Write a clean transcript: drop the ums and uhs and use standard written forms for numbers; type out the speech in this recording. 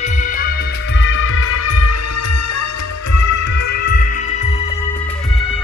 (no speech)